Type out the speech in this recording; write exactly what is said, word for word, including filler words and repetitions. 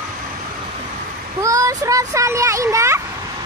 Bus Rosalia Indah.